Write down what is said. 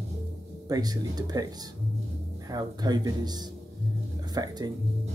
Basically depict how COVID is affecting